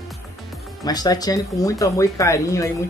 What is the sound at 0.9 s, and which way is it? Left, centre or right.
Speech, centre.